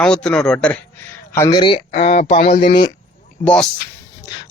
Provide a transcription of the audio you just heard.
ನೋಡ್ರಿ ಒಟ್ಟಾರೆ. Hungary ಪಾಮಲದಿನ್ನಿ boss.